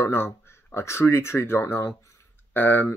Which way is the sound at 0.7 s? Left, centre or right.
Left.